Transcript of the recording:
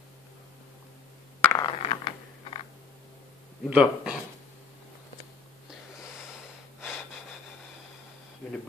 Да. Или